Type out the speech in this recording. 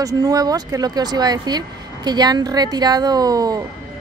Nuevos, que es lo que os iba a decir, que ya han retirado.